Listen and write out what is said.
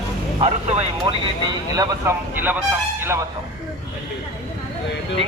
அறுசுவை மூலிகை டீ இலவசம், இலவசம், இலவசம்.